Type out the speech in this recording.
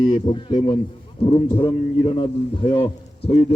복됨은 구름처럼 일어나듯 하여 저희들.